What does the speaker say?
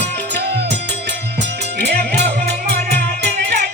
એ કહો મારા.